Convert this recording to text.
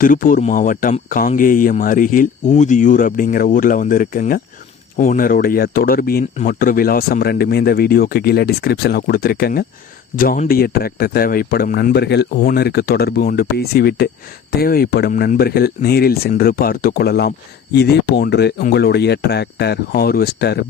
திருப்பூர் மாவட்டம் காங்கேயம் அருகில் ஊதியூர் அப்படிங்கிற ஊரில் வந்து இருக்குங்க. ஓனருடைய தொடர்பு எண் மற்றும் விலாசம் ரெண்டுமே இந்த வீடியோக்கு கீழே டிஸ்கிரிப்ஷனில் கொடுத்துருக்கேங்க. John Deere tractor தேவைப்படும் நண்பர்கள் ஓனருக்கு தொடர்பு கொண்டு பேசிவிட்டு தேவைப்படும் நண்பர்கள் நேரில் சென்று பார்த்து கொள்ளலாம். இதே போன்று உங்களுடைய டிராக்டர், ஹார்வெஸ்டர்,